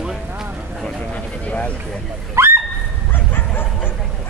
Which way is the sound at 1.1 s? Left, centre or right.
Left.